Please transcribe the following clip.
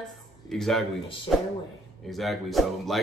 Exactly. And share away. Exactly. So like.